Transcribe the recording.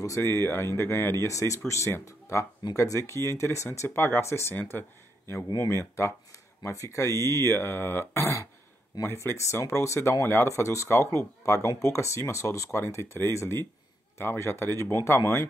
Você ainda ganharia 6%, tá? Não quer dizer que é interessante você pagar 60 em algum momento, tá? Mas fica aí uma reflexão para você dar uma olhada, fazer os cálculos, pagar um pouco acima só dos 43 ali, tá? Mas já estaria de bom tamanho.